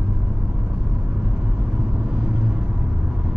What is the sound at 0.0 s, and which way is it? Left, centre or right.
Vehicle, right.